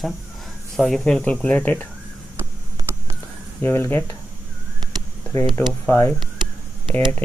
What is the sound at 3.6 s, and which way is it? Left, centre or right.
Speech, left.